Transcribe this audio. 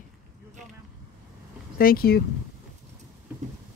You as well, ma'am. Thank you.